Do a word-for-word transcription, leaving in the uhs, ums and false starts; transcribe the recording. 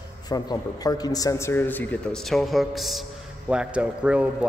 Front bumper parking sensors, you get those tow hooks, blacked out grille, black.